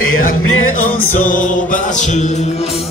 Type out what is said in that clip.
Jak mnie on zobaczył.